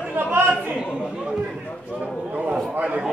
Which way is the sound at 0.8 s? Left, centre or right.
Centre.